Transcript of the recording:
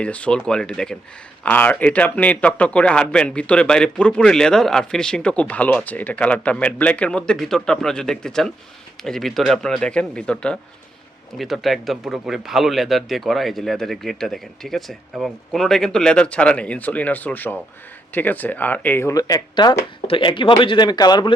এই যে soul quality দেখেন। আর এটা আপনি টকটক করে হাঁটবেন, ভিতরে বাইরে পুরোপুরি লেদার, আর ফিনিশিংটা খুব ভালো আছে। এটা কালারটা ম্যাট ব্ল্যাকের মধ্যে, ভিতরটা আপনারা যদি দেখতে চান, এই যে ভিতরে আপনারা দেখেন, ভিতরটা একদম পুরোপুরি ভালো লেদার দিয়ে করা। এই যে লেদারের গ্রেডটা দেখেন, ঠিক আছে? এবং কোনোটাই কিন্তু লেদার ছাড়া নেই, insole inner soul সহ, ঠিক আছে? আর এই হলো একটা। তো একইভাবে যদি আমি কালার বলি।